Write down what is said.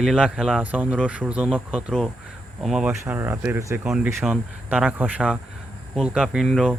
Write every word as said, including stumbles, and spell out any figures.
লীলা খেলা, চন্দ্র, সূর্য, নক্ষত্র, অমাবস্যার রাতের যে কন্ডিশন, তারা খসা, উল্কাপিণ্ড।